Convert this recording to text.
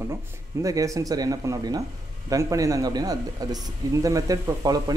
பண்ணுறோம். இந்த case sensor என்ன பண்ணோம் அப்படின்னா ரன் பண்ணியிருந்தாங்க அப்படின்னா அது இந்த மெத்தட் ஃபாலோ பண்ணி.